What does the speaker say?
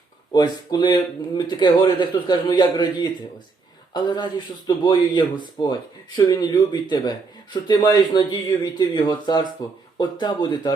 Ось коли ми таке горе, дехто скаже, ну як радіти? Ось. Але радій, що з тобою є Господь, що Він любить тебе, що ти маєш надію війти в Його царство. От та буде та.